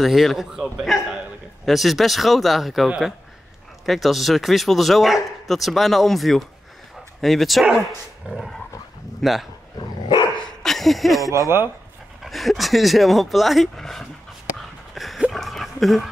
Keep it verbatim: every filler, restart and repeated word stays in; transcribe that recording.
Heerlijk. Ook groot beest eigenlijk, hè? Ja, ze is best groot eigenlijk ook, hè? Kijk dan, ze kwispelde zo hard dat ze bijna omviel. En je bent zo maar... Nou. Zo, Babo. Ze is helemaal blij.